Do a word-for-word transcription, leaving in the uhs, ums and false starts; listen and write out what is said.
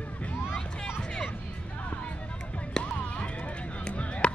Three, ten, two.